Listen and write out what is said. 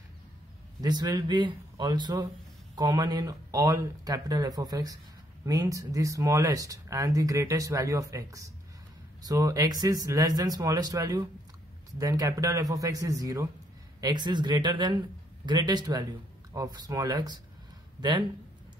This will be also common in all capital F of x, means the smallest and the greatest value of x. So x is less than smallest value, then capital F of x is 0. X is greater than greatest value of small x, then